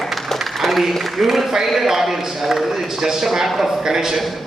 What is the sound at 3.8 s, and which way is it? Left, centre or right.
Speech, centre.